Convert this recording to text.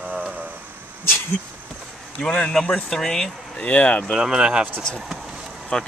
You want our number 3? Yeah, but I'm gonna have to fucking.